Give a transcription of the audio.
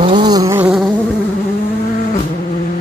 (no speech)